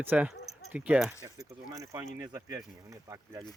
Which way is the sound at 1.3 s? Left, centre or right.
Right.